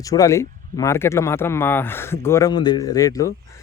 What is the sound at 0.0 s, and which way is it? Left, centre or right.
Speech, centre.